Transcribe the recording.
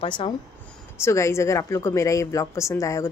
वापस आऊँ। So guys, अगर आप लोग को मेरा ये ब्लॉग पसंद आया होगा।